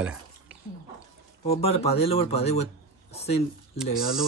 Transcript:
အိၣ်ဘၣ်တပာ်သ့ၣ်လၢဝဲတပာ်သ့ၣ်ဝဲ စ့လဲၤလၢ